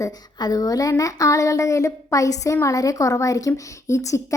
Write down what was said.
അതുപോലെ തന്നെ ആളുകളുടെ കയ്യിൽ പൈസയും വളരെ കുറവായിരിക്കും. ഈ ചിക്കൻ.